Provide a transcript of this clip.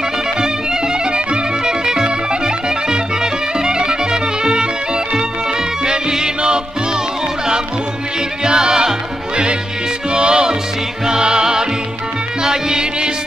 Ελληνοπούλα μου γλυκιά που έχεις τόση χάρη, να γίνεις.